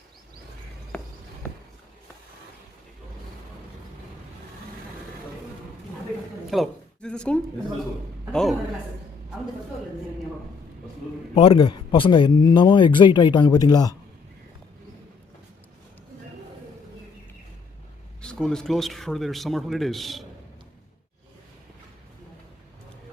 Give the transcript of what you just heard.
Hello. This is the school? Oh. பாருங்க, பசங்க என்னமா எக்ஸைட் ஆகிட்டாங்க பார்த்தீங்களா? School is closed for their summer holidays.